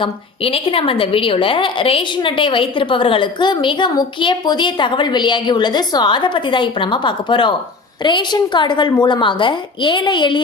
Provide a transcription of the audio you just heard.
இன்னைக்கு நம்ம அந்த வீடியோல ரேஷன் அட்டை வைத்திருப்பவர்களுக்கு மிக முக்கிய புதிய தகவல் வெளியாகி உள்ளது. ஸோ அதை பத்தி தான் இப்போ நம்ம பார்க்க போறோம். ரேஷன் கார்டுகள் மூலமாக ஏழை எளிய